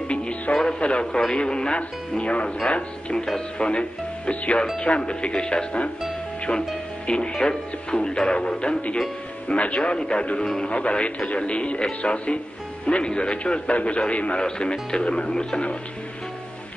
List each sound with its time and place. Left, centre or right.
0.1 s music: left
0.6 s a man's voice: left
7.1 s a man's voice: left